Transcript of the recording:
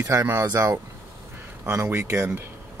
Time I was out on a weekend.